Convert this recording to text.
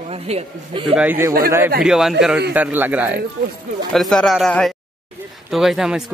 तो गाइस ये बोल रहा है वीडियो बंद करो, डर लग रहा है। अरे सर आ रहा है। तो गाइस हम इसको।